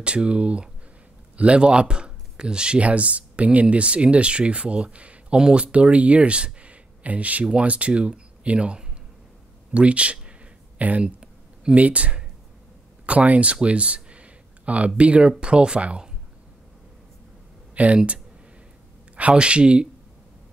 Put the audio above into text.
To level up, because she has been in this industry for almost 30 years and she wants to reach and meet clients with a bigger profile. And how she